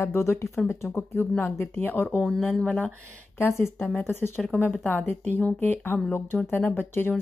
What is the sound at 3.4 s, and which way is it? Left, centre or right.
Speech, left.